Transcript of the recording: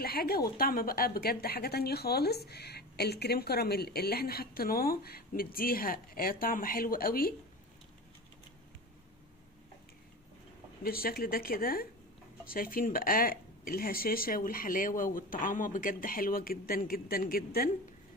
حاجة، والطعم بقى بجد حاجة تانية خالص. الكريم كراميل اللي إحنا حطيناه مديها طعم حلو قوي بالشكل ده كده. شايفين بقى الهشاشة والحلاوة والطعامة بجد حلوة جدا جدا جدا.